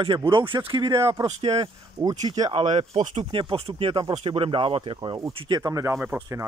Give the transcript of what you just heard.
Takže budou všechny videa prostě, určitě, ale postupně, postupně tam prostě budeme dávat, jako jo. Určitě tam nedáme prostě.